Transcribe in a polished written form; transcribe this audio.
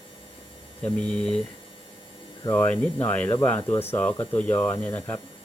จะมี รอยนิดหน่อยระหว่างตัวสอกับตัวยอเนี่ยนะครับ